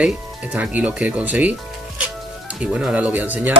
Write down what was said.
Están aquí los que conseguí. Y bueno, ahora lo voy a enseñar.